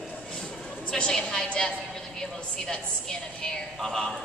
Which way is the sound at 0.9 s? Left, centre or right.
Centre.